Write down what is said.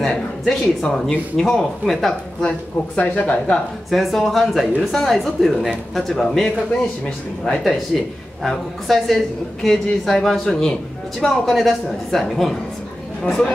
ね、ぜひその日本を含めた国際社会が戦争犯罪許さないぞというね、立場を明確に示してもらいたいし、国際刑事裁判所に一番お金出してるのは実は日本なんですよ。そういう。